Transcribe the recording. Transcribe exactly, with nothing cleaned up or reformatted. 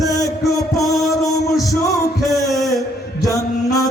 পরম সুখে জান্নাত।